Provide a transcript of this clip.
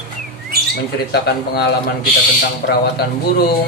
Menceritakan pengalaman kita tentang perawatan burung.